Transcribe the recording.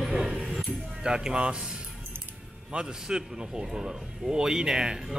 いただきます。まずスープの方どうだろう。おお、いいね。